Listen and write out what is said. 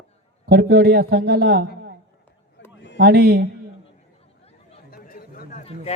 खडपेवाडी या संघाला आणि.